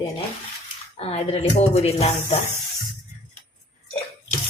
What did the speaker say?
ಇದರಲ್ಲಿ ಹೋಗುದಿಲ್ಲ ಅಂತ.